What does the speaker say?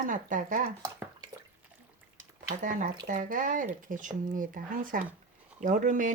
닫아놨다가 이렇게 줍니다. 항상 여름에.